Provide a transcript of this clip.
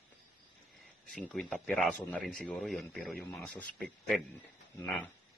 50 piraso na rin siguro yun, pero yung mga suspected na.